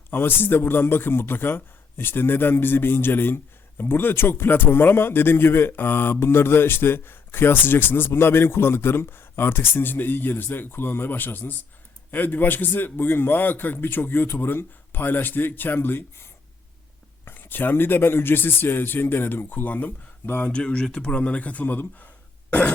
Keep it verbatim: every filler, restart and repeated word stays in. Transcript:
Ama siz de buradan bakın mutlaka. İşte neden bizi bir inceleyin. Burada çok platform var ama dediğim gibi bunları da işte kıyaslayacaksınız. Bunlar benim kullandıklarım. Artık sizin için de iyi gelirse kullanmaya başlarsınız. Evet, bir başkası bugün muhakkak birçok YouTuber'ın paylaştığı Cambly. Cambly'de ben ücretsiz şeyini denedim, kullandım. Daha önce ücretli programlarına katılmadım.